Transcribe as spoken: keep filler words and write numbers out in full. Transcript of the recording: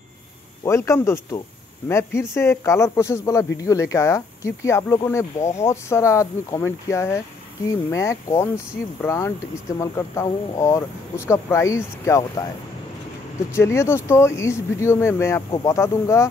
Welcome दोस्तों, मैं फिर से एक कलर प्रोसेस वाला वीडियो लेके आया, क्योंकि आप लोगों ने बहुत सारा आदमी कमेंट किया है कि मैं कौन सी ब्रांड इस्तेमाल करता हूं और उसका प्राइस क्या होता है। तो चलिए दोस्तों, इस वीडियो में मैं आपको बता दूंगा।